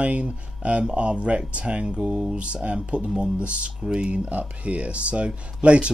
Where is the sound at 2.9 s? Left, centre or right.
Right.